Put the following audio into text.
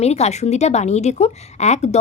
আমের কাসুন্দিটা বানিয়ে দেখুন, একদম।